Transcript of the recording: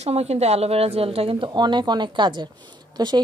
সময় কিন্তু অ্যালোভেরা জেলটা কিন্তু অনেক অনেক কাজের। তো সেই